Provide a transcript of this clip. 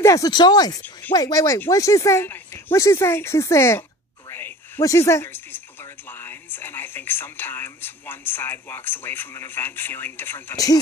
That's a choice. Wait, wait, wait. What'd she say? What'd she say? She said, gray. What'd she say? There's these blurred lines, and I think sometimes one side walks away from an event feeling different than the